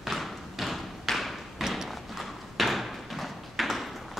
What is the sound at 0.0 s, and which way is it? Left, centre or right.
Thump, centre.